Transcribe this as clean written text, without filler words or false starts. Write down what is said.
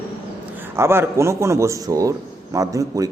আবার কোনো কোনো বছর মাধ্যমিক পরীক্ষা।